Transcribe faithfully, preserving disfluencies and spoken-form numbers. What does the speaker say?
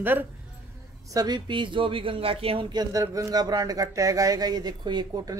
अंदर सभी पीस जो भी गंगा के हैं उनके अंदर गंगा ब्रांड का टैग आएगा। ये देखो, ये कॉटन।